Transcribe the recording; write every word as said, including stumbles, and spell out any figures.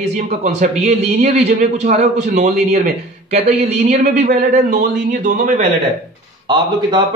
का कॉन्सेप्ट, ये linear region में कुछ आ रहा है और कुछ नॉन लीनियर में। कहता है ये लीनियर में भी वैलिड है, नॉन लीनियर दोनों में वैलिड है। आप लोग किताब।